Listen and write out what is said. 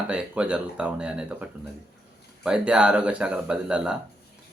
ఎక్కువ జరుగుతూ ఉన్నాయి అనేది ఒకటి ఉన్నది. వైద్య ఆరోగ్య శాఖల బదిలీల.